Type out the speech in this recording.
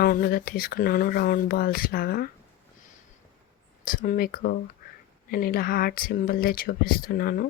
రౌండ్గా తీసుకున్నాను, round balls లాగా. సో మీకు నేను ఇలా హార్ట్ సింబల్దే చూపిస్తున్నాను.